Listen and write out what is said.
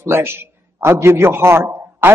Flesh. I'll give you a heart. I